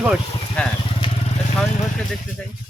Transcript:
ঘোষ। হ্যাঁ, সায়ন ঘোষকে দেখতে চাই।